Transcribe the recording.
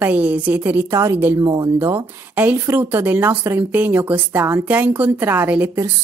Paesi e territori del mondo è il frutto del nostro impegno costante a incontrare le persone.